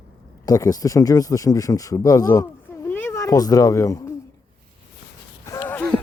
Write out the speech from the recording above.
Tak jest, 1983. Bardzo pozdrawiam.